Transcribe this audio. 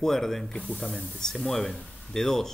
Recuerden que justamente se mueven de 2.